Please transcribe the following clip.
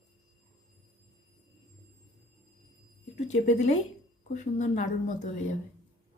একটু চেপে দিলেই খুব সুন্দর নাড়ুর মতো হয়ে যাবে।